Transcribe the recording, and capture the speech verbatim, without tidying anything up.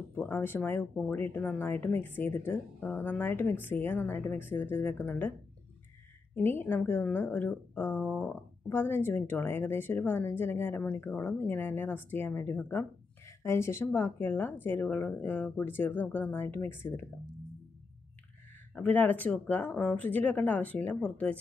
ഉപ്പ്, ആവശ്യമായ ഉപ്പും കൂടി ഇട്ട് നന്നായിട്ട് മിക്സ് ചെയ്തിട്ട് നന്നായിട്ട് മിക്സ് ചെയ്യുക. നന്നായിട്ട് മിക്സ് ചെയ്തിട്ട് ഇത് വെക്കുന്നുണ്ട്. ഇനി നമുക്കിതൊന്ന് ഒരു പതിനഞ്ച് മിനിറ്റോളം, ഏകദേശം ഒരു പതിനഞ്ച് അല്ലെങ്കിൽ അരമണിക്കൂറോളം ഇങ്ങനെ തന്നെ റെസ്റ്റ് ചെയ്യാൻ വേണ്ടി വെക്കാം. അതിനുശേഷം ബാക്കിയുള്ള ചേരുവകൾ കൂടി ചേർത്ത് നമുക്ക് നന്നായിട്ട് മിക്സ് ചെയ്തെടുക്കാം. അപ്പോൾ ഇത് അടച്ച് വെക്കുക. ഫ്രിഡ്ജിൽ വെക്കേണ്ട ആവശ്യമില്ല, പുറത്ത് വെച്ച്.